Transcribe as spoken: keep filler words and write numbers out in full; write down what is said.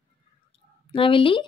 ನಾವಿಲ್ಲಿ.